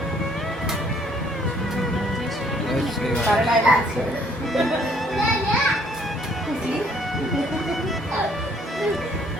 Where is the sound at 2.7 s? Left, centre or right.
Centre.